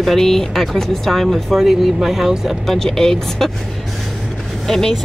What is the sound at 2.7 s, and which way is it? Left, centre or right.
Speech, centre.